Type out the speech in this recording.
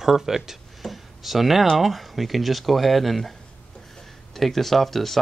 Perfect. So now we can just go ahead and take this off to the side.